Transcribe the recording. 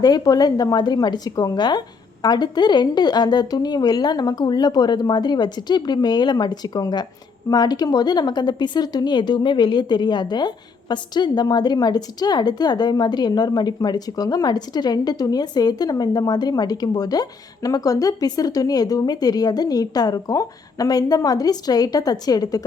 அதே போல் இந்த மாதிரி மடிச்சுக்கோங்க. அடுத்து ரெண்டு அந்த துணி எல்லாம் நமக்கு உள்ளே போகிறது மாதிரி வச்சுட்டு இப்படி மேலே மடிச்சுக்கோங்க. மடிக்கும்போது நமக்கு அந்த பிசுறு துணி எதுவுமே வெளியே தெரியாது. ஃபஸ்ட்டு இந்த மாதிரி மடிச்சுட்டு அடுத்து அதே மாதிரி இன்னொரு மடிப்பு மடிச்சுக்கோங்க. மடிச்சுட்டு ரெண்டு துணியை சேர்த்து நம்ம இந்த மாதிரி மடிக்கும்போது நமக்கு வந்து பிசுறு துணி எதுவுமே தெரியாது, நீட்டாக இருக்கும். நம்ம இந்த மாதிரி ஸ்ட்ரைட்டாக தச்சு எடுத்துக்கலாம்.